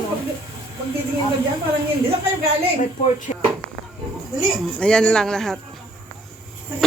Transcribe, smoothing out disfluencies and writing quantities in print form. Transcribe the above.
Pagtitingin ka dyan, parang hindi. Saan kayo galing? May porch. Dali. Ayan lang lahat.